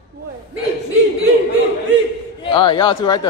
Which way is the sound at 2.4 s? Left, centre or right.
Centre.